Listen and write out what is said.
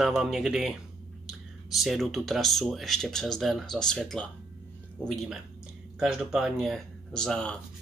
Vám někdy sjedu tu trasu ještě přes den za světla. Uvidíme. Každopádně za